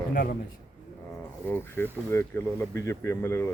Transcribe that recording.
NR Ramesh. ಅವ್ರವ್ರ ಕ್ಷೇತ್ರದ ಕೆಲವೆಲ್ಲ BJP MLAಗಳು.